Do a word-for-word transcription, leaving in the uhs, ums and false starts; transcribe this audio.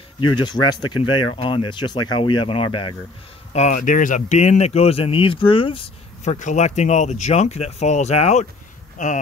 You would just rest the conveyor on this, just like how we have on our bagger. Uh, there is a bin that goes in these grooves for collecting all the junk that falls out. Uh,